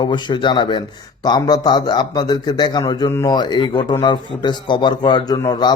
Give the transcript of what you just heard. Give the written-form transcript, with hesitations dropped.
অবশ্যই জানাবেন। তো আমরা আপনাদেরকে দেখানোর জন্য এই ঘটনার ফুটেজ কভার করার জন্য রাত।